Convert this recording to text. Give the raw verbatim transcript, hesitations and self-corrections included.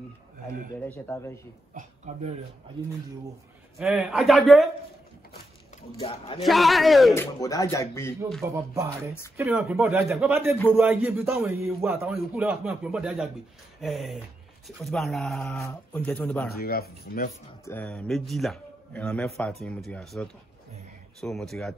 A lè bẹ̀rẹ̀ iṣẹ́ tá a fẹ́ ṣe. Ká bẹ̀rẹ̀ ayé nídìí owó. Àjàgbé. Ọ̀gá, bọ̀dá Àjàgbé. Yóò bá bàbá rẹ. Kí ni wọn pè bọ̀dá Àjàgbé? Bá dé gbòòrò ayé ibi táwọn èèyàn ewu àtàwọn yòókù rẹ wà pé wọn pè bọ̀dá Àjàgbé. Ẹ̀ o ti bá ń ra oúnjẹ tí wọ́n ti bá ń ra. Mo ti ra fùfú mẹ́fà, méjìlá, ẹran mẹ́fà tí mo ti rà sọ́tọ̀. So mo ti ra.